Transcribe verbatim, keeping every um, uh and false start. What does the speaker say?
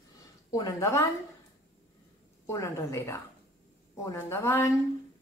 Un endavant, un enrere, un endavant.